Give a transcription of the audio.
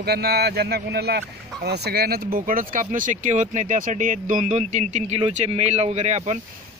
लोकांना ज्यांना कोणाला सगळ्यांनाच बोकडच कापणं शक्य होत नाही, त्यासाठी हे 2-2, 3-3 किलोचे मेल वगैरे आपण.